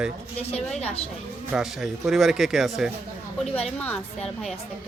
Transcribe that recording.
দেশের বাড়ি রাজশাহী। রাজশাহী। পরিবারে কে কে আছে? পরিবারে মা আছে আর ভাই আছে একটা।